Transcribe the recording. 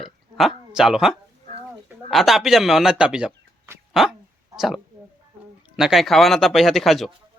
હા, ચાલો. હા, આ તો આપી જામ, મેં અનાજ તો આપી જામ. હા, ચાલો. ના કાંઈ ખાવાના તા પૈસાથી ખાજો.